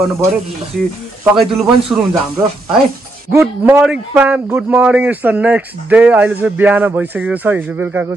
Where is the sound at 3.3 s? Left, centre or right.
Centre.